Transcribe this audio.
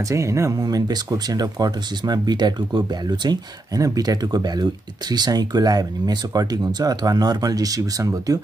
चाहिँ हैन, movement base coefficient of कर्टोसिसमा beta 2 को value चाहिँ हैन, बिटा 2 को भ्यालु 3 सँग इक्वल आयो भने मेसोकर्टिक हुन्छ अथवा नर्मल डिस्ट्रिब्युसन भयो त्यो।